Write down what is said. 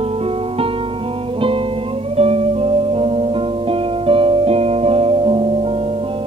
(no speech)